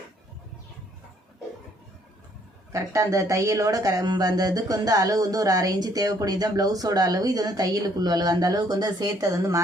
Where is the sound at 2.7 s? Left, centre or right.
Right.